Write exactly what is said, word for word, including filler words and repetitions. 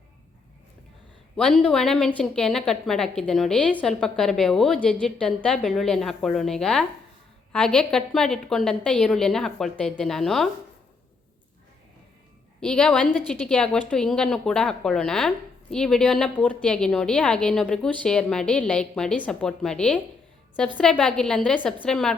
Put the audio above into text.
ಒಂದು ಒಣಮೆಣಸಿನ್ಕಾಯನ್ನು ಕಟ್ ಮಾಡಿ ಹಾಕಿದ್ದೆ ನೋಡಿ. ಸ್ವಲ್ಪ ಕರಿಬೇವು, ಜಜ್ಜಿಟ್ಟಂಥ ಬೆಳ್ಳುಳ್ಳಿಯನ್ನು ಹಾಕ್ಕೊಳ್ಳೋಣ ಈಗ. ಹಾಗೆ ಕಟ್ ಮಾಡಿ ಇಟ್ಕೊಂಡಂಥ ಈರುಳ್ಳಿಯನ್ನು ಹಾಕ್ಕೊಳ್ತಾ ಇದ್ದೆ ನಾನು. ಈಗ ಒಂದು ಚಿಟಿಕೆ ಆಗುವಷ್ಟು ಇಂಗನ್ನು ಕೂಡ ಹಾಕ್ಕೊಳ್ಳೋಣ. ಈ ವಿಡಿಯೋನ ಪೂರ್ತಿಯಾಗಿ ನೋಡಿ, ಹಾಗೆ ಇನ್ನೊಬ್ರಿಗೂ ಶೇರ್ ಮಾಡಿ, ಲೈಕ್ ಮಾಡಿ, ಸಪೋರ್ಟ್ ಮಾಡಿ. ಸಬ್ಸ್ಕ್ರೈಬ್ ಆಗಿಲ್ಲ ಅಂದರೆ ಸಬ್ಸ್ಕ್ರೈಬ್ ಮಾಡಿ.